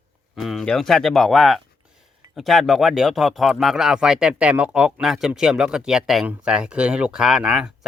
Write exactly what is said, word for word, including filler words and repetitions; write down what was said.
อืมเดี๋ยวน้องชาติจะบอกว่า น้องชาติบอกว่าเดี๋ยวถอดถอดมาก็เอาไฟแต้มแต้มออกออกนะเชื่อมเชื่อมแล้วก็เจียแต่งใส่คืนให้ลูกค้านะ